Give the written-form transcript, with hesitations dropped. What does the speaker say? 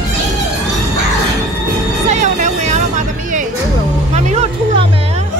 စက်ရုံနဲ့ဝင်ရတော့မှာသမီးရေမမီတို့ထူတော့မယ်။